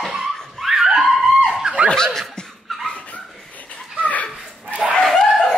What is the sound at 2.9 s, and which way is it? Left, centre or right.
Dog, left.